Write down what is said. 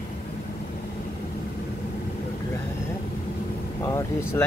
लौट रहा है और इस।